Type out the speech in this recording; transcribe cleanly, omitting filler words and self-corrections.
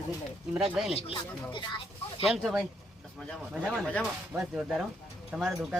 ઇમરાજભાઈ ને, કેમ છો ભાઈ? મજામાં? મજામાં? બસ જોરદાર હો. તમારા દુકાન.